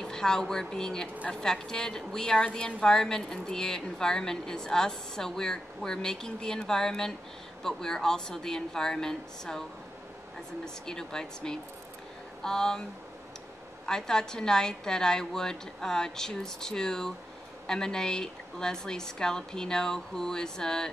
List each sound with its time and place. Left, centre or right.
0.0 s a woman's voice: centre
10.6 s a woman's voice: centre
13.8 s a woman's voice: centre